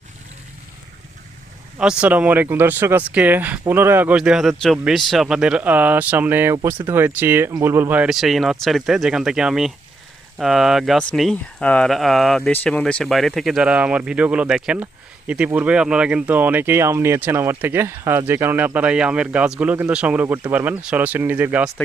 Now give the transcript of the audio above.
আসসালামু আলাইকুম দর্শক, আজকে 15ই আগস্ট 2024 আপনাদের সামনে উপস্থিত হয়েছি বুলবুল ভাইয়ের সেই নার্সারিতে, যেখান থেকে আমি গাছ নিই। আর দেশে এবং দেশের বাইরে থেকে যারা আমার ভিডিওগুলো দেখেন, ইতিপূর্বে আপনারা কিন্তু অনেকেই আম নিয়েছেন আমার থেকে, যে কারণে আপনারা এই আমের গাছগুলো কিন্তু সংগ্রহ করতে পারবেন সরাসরি নিজের গাছ থেকে।